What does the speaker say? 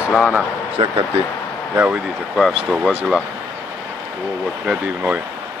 Strana čekati, evo vidite koja su to vozila u ovoj predivnoj.